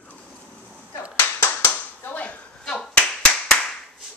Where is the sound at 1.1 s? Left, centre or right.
Left.